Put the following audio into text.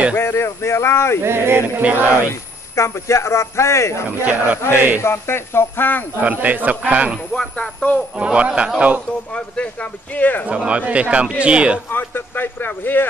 វេរាគ្នាឡើយ វេរានឹងគ្នាឡើយ កម្ពុជារដ្ឋេ កម្ពុជារដ្ឋេ សន្តិសុខខាង សន្តិសុខខាង ប្រវត្តិតុ ប្រវត្តិតុ សូមឲ្យប្រទេសកម្ពុជា សូមឲ្យប្រទេសកម្ពុជា សូមឲ្យទឹកដីព្រះវិហារ។